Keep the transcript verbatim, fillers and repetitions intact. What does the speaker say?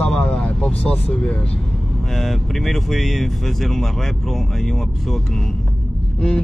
Estava a dar, para o pessoal saber. Uh, primeiro fui fazer uma repro em uma pessoa que não... Um.